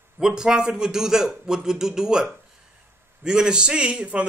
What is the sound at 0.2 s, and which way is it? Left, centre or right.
A man's voice, centre.